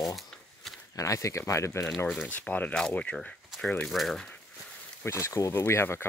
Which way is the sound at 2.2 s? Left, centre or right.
Centre.